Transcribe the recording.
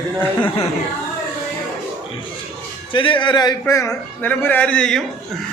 ചേച്ചി, ഒരു അഭിപ്രായമാണ്, നിലമ്പൂർ ആര് ജയിക്കും?